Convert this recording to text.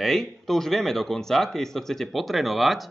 Hej, to už vieme dokonca, keď si to chcete potrénovať.